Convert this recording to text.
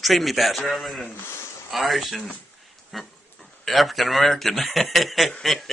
Treated me bad. German and Irish and African American.